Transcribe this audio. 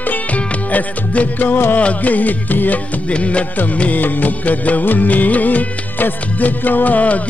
ඇස් දෙක වාගේ හිටිය දෙන්නට මේ මොකද වුනේ? ඇස් දෙක වාගේ.